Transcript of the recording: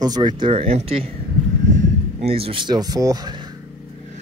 Those right there are empty, and these are still full.